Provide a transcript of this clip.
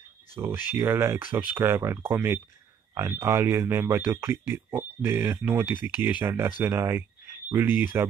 So share, like, subscribe and comment, and always remember to click the notification. That's when I release a